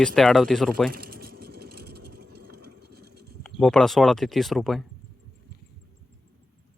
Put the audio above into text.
20 ते 38 रुपये. भोपळा 16 ते 30 रुपये.